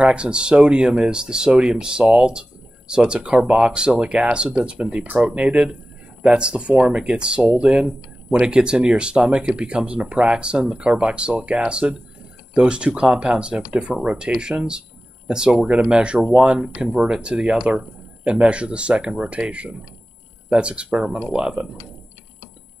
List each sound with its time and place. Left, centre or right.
0.0 s speech: centre
7.4 s speech: right
7.7 s speech: right